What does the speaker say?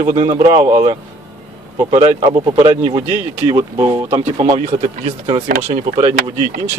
Води набрав, але або попередній водій, який от, бо там типу мав їздити на цій машині попередній водій інший.